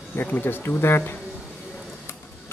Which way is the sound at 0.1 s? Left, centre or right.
Left.